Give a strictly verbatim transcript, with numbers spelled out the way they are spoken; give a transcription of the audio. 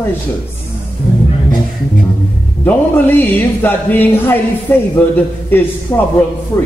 Pleasures. Don't believe that being highly favored is problem free.